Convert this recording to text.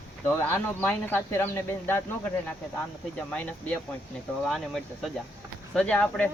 તો હવે આનો માઇનસ આજ ફેર અમને બેન દાંત ન કઢાઈ નાખે તો આનો થઈ જાય -2 પોઈન્ટ ને. તો હવે આને મળશે સજા. સજા આપણે.